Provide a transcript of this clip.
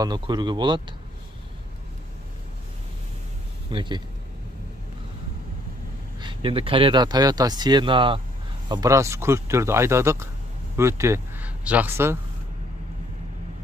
Көруге болады. Мінекей. Енді Кореяда Toyota Sienna, біраз көліктерді айдадық. Өте жақсы.